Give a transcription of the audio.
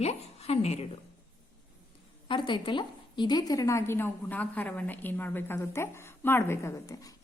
12. ಅರ್ಥ ಆಯ್ತಲ್ಲ? ಇದೇ ತೆರನಾಗಿ ನಾವು ಗುಣಾಕಾರವನ್ನು ಏನು ಮಾಡಬೇಕಾಗುತ್ತೆ? ಮಾಡಬೇಕಾಗುತ್ತೆ.